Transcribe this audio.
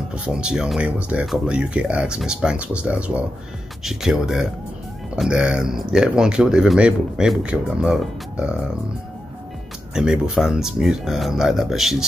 Performed to Young Wayne was there, a couple of UK acts. Miss Banks was there as well. She killed it. And then, yeah, everyone killed it. Even Mabel killed it. I'm not a Mabel fans like that, but she